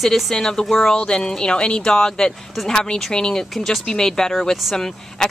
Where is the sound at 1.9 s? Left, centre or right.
Centre.